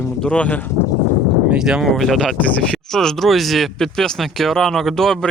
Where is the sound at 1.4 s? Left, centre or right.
Centre.